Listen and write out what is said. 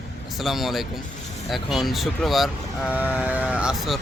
আসসালামু আলাইকুম। এখন শুক্রবার আসর।